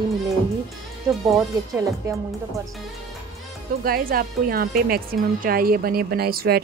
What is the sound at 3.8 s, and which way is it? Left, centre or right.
A woman's voice, right.